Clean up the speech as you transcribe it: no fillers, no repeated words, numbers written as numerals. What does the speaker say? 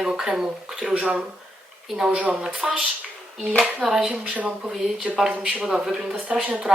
Kremu, który użyłam i nałożyłam na twarz. I jak na razie muszę Wam powiedzieć, że bardzo mi się podoba. Wygląda strasznie naturalnie.